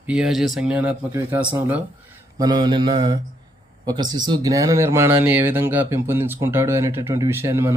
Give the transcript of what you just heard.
పియాజే సంజ్ఞానాత్మక వికాసంలో మనం నిన్న ఒక శిశువు జ్ఞాన నిర్మాణాన్ని ఏ విధంగా పెంపొందించుకుంటాడు అనేటటువంటి విషయాన్ని మనం